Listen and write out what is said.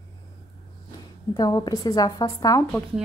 Então, eu vou precisar afastar um pouquinho.